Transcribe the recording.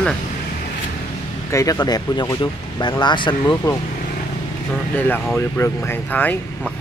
Nè, cây rất là đẹp luôn nha cô chú, bản lá xanh mướt luôn. Đó, đây là hồ điệp rừng mà hàng Thái, mặt.